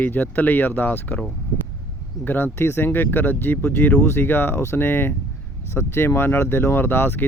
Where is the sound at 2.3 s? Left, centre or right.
Left.